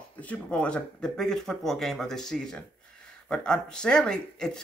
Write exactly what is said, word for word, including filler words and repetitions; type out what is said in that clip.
The Super Bowl is a, the biggest football game of the season. But uh, sadly, it's